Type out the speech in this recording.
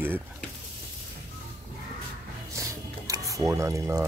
It $4.99.